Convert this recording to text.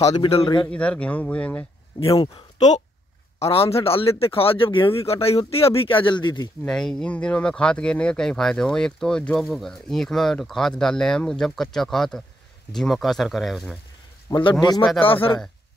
खाद भी डल रही है। इधर गेहूँ बोएंगे। गेहूँ तो आराम से डाल लेते खाद जब गेहूं की कटाई होती है, अभी क्या जल्दी थी? नहीं, इन दिनों में खाद गिरने के कई फायदे हो। एक तो जब ईख में खाद डाल रहे हैं हम, जब कच्चा खाद दीमक का असर करे है उसमें, मतलब दीमक का असर।